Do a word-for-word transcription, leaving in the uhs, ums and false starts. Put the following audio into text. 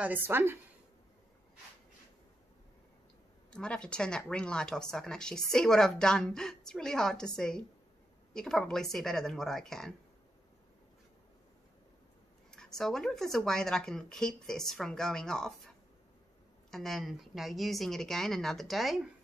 This one. I might have to turn that ring light off so I can actually see what I've done. It's really hard to see. You can probably see better than what I can. So I wonder if there's a way that I can keep this from going off and then, you know, using it again another day.